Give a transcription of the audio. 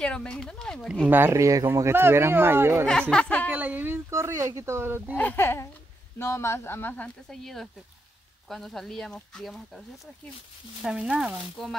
Quiero, no vengo aquí. Barría, como que estuvieras mayor, así. Sé que la Jamie corría aquí todos los días. No, más antes seguido, cuando salíamos, digamos, a carrocería por aquí. Caminaban. Con